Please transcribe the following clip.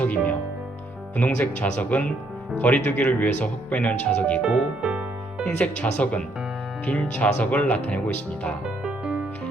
자석이며 분홍색 자석은 거리두기를 위해서 확보해놓은 자석이고 흰색 자석은 빈 자석을 나타내고 있습니다.